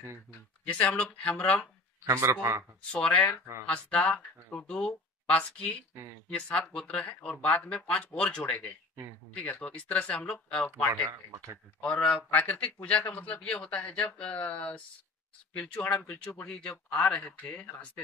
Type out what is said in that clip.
जैसे हम लोग हेम्ब्रम, हेम्ब्रम, हाँ, सोरेन, हंसदा, टुडू, बास्की, ये 7 गोत्र है और बाद में 5 और जोड़े गए। ठीक है, तो इस तरह से हम लोग बांटे गए। और प्राकृतिक पूजा का मतलब ये होता है, जब पिलचू हड़म पिलचू बुढ़ी जब आ रहे थे रास्ते।